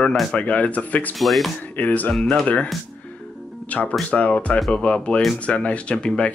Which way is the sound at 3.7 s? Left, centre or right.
Left.